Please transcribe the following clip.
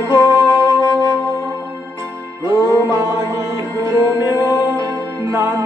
음악이 흐르면 난.